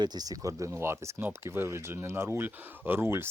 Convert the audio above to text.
І координуватись. Кнопки виведені на руль, руль.